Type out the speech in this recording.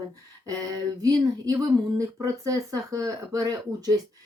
Він і в імунних процесах бере участь.